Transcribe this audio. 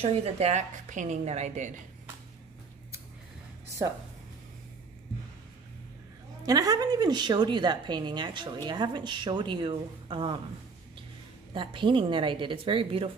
Show you the deck painting that I did. So, and I haven't even showed you that painting, actually. I haven't showed you that painting that I did. It's very beautiful.